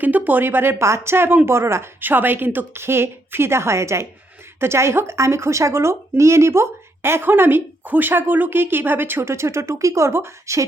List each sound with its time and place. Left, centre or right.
0.0 s speech: right